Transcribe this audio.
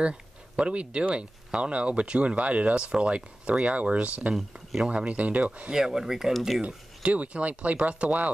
What are we doing? I don't know, but you invited us for like 3 hours and you don't have anything to do. Yeah, what are we gonna do? Dude, we can like play Breath of the Wild.